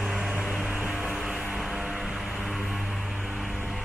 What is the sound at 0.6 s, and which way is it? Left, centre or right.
Music, right.